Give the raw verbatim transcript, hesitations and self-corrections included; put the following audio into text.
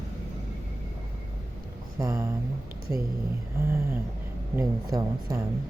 สามสี่ห้าหนึ่งสองสาม